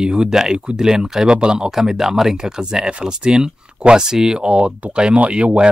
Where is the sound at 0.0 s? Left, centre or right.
Right.